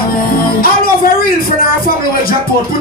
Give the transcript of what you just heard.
All over real friend or family will drop out. Put